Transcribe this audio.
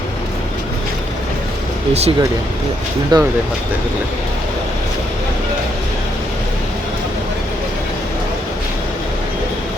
AC ಗಾಡಿ ಅಂತ window ಇದೆ ಮತ್ತೆ ಇದರಲ್ಲಿ.